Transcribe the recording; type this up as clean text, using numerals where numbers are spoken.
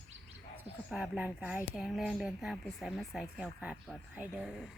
สุขภาพร่างกายแข็งแรง เดินทางไปไสมาไสแคล้วคลาดปลอดภัยเด้อ